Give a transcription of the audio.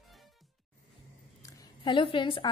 Hello friends,